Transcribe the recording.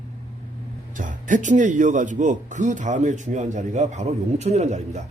자, 태충에 이어가지고 그 다음에 중요한 자리가 바로 용천이라는 자리입니다.